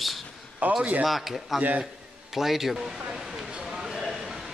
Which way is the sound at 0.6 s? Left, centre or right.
Right.